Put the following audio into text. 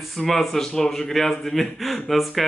С ума сошло уже грязными носками.